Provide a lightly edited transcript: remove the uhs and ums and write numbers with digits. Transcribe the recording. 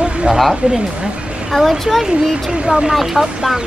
But anyway. I watch you on YouTube on my top bunk.